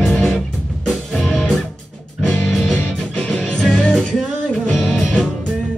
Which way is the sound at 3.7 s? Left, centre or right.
Centre.